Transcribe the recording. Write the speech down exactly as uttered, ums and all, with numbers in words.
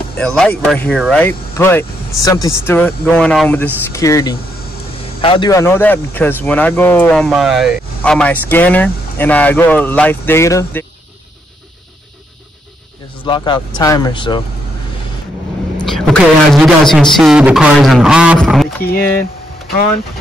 A light right here, right? But something's still going on with the security. How do I know that? Because when I go on my on my scanner and I go life data, this is lockout timer. So okay, as you guys can see, the car is on off. I'm the key in, on.